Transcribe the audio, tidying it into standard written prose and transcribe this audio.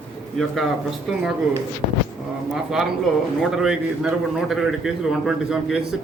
ఈ యొక్క ప్రస్తుతం మాకు మా ఫారంలో 127 కేసులు, 127 కేసెస్.